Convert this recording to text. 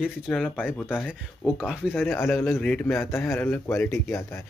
खेत सींचने वाला पाइप होता है वो काफ़ी सारे अलग अलग रेट में आता है, अलग अलग क्वालिटी के आता है।